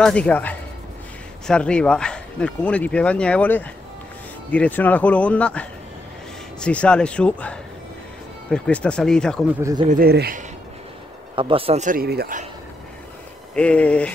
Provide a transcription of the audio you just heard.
Pratica si arriva nel comune di Pieve a Nievole, direzione alla colonna, si sale su per questa salita, come potete vedere, abbastanza ripida, e